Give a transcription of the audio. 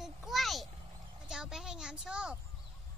กล้วย เราจะเอาไปให้งามโชค